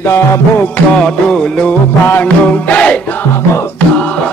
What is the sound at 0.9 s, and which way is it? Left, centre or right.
Music, centre.